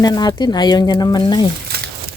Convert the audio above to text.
Na natin, ayaw niya naman na eh.